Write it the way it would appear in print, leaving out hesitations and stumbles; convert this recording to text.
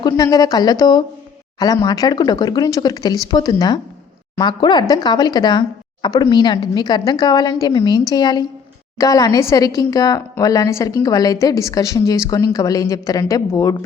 అనుకుంటున్నాం కదా కళ్ళతో, అలా మాట్లాడుకుంటే ఒకరి గురించి ఒకరికి తెలిసిపోతుందా? మాకు కూడా అర్థం కావాలి కదా. అప్పుడు మీనా అంటుంది, మీకు అర్థం కావాలంటే మేము ఏం చేయాలి? ఇంకా అలా అనేసరికి ఇంకా వాళ్ళైతే డిస్కషన్ చేసుకొని ఇంకా వాళ్ళు ఏం చెప్తారంటే బోర్డు.